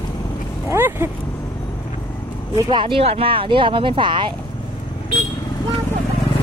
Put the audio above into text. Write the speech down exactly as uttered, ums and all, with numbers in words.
Dịch vào đi gọn vào, đi gọn vào bên phải.